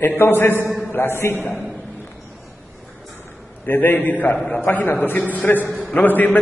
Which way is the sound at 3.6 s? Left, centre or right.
Left.